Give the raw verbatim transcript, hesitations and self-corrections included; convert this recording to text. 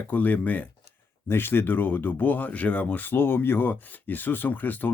Коли ми знайшли дорогу до Бога, живемо Словом Його, Ісусом Христом.